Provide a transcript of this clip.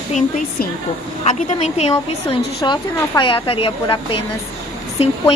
75. Aqui também tem opções de short na alfaiataria por apenas R$